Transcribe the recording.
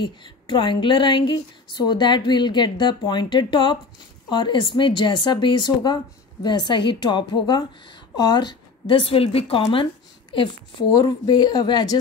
Triangular आएंगी, so that will get the pointed top. और इसमें जैसा बेस होगा वैसा ही टॉप होगा और this will be common if four wedges.